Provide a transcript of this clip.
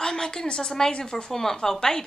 Oh my goodness, that's amazing for a 4-month-old baby.